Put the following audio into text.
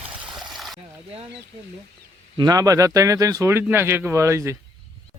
ના, બધા તઈને તઈને છોડી જ નાખે કે વળી જાય.